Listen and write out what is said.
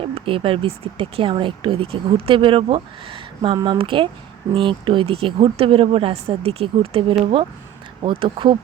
এবার বিস্কিটটা খেয়ে আমরা একটু ওইদিকে ঘুরতে বেরোবো, মাম্মামকে নিয়ে একটু ওইদিকে ঘুরতে বেরোবো, রাস্তার দিকে ঘুরতে বেরোবো। ও তো খুব।